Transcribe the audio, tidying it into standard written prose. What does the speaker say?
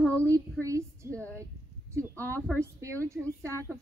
Holy priesthood to offer spiritual sacrifices.